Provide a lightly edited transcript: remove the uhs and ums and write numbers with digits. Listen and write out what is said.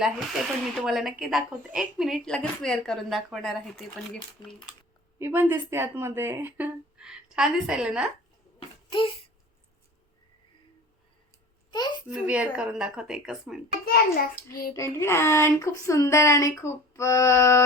आहे, ते पण मी तुम्हाला नक्की दाखवते. एक मिनिट, लगेच वेअर करून दाखवणार आहे ते पण गिफ्ट मी. मी पण दिसते आतमध्ये, छान दिसायला ना? मी वेअर करून दाखवते, एकच मिनिट. टन. खूप सुंदर आणि खूप.